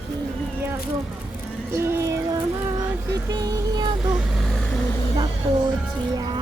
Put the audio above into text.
피어도 이름 없이 피어도 우리가 꽃이야.